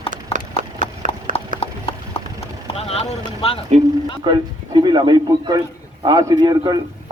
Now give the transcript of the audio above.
Civil அமைப்புகள், ஆசிரியர்கள்.